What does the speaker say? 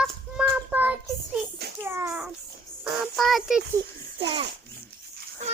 Mama.